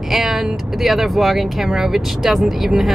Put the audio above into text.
And the other vlogging camera, which doesn't even